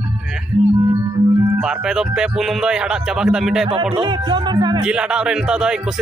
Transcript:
ᱵᱟᱨ ᱯᱮ ᱫᱚᱢ ᱯᱮ ᱯᱩᱱ ᱫᱚᱢ ᱫᱚᱭ ᱦᱟᱰᱟᱵ ᱪᱟᱵᱟ ᱠᱮᱫᱟ ᱢᱤᱫᱴᱮᱡ ᱯᱟᱯᱚᱲ ᱫᱚ᱾ ᱡᱤᱞ ᱦᱟᱰᱟᱵ ᱨᱮ ᱱᱤᱛᱚᱜ ᱫᱚᱭ ᱠᱩᱥᱤ᱾